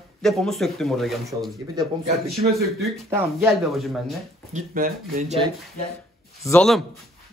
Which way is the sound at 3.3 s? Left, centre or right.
Centre.